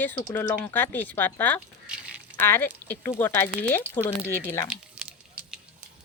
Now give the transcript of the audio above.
শুকনো লঙ্কা, তেজপাতা আর একটু গোটা জিরে ফোড়ন দিয়ে দিলাম।